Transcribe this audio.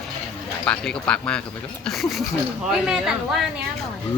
ปากเล็กก็ปากมากก็ไม่รู้ พี่แม่แต่หนูว่าอันเนี้ยอร่อย